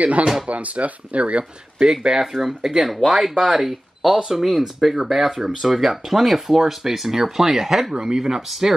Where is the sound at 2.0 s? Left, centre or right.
Right.